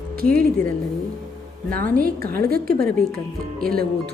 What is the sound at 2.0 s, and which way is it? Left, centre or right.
Speech, right.